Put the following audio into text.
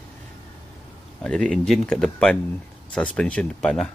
Jadi enjin kat depan, suspension depan lah.